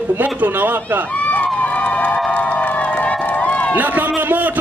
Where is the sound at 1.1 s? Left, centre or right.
Left.